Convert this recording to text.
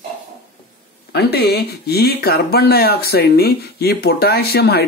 అంటే ఈ carbon dioxide ని ఈ పొటాషియం